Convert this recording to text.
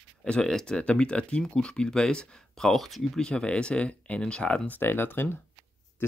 Also damit ein Team gut spielbar ist, braucht es üblicherweise einen Schadensteiler drin. Das